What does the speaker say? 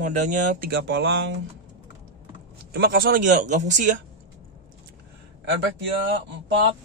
Modelnya 3 palang. Cuma klakson lagi gak fungsi ya. Airbag dia 4.